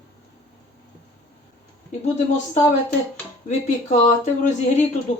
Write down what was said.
І будемо ставити випікати в розігріту духовку.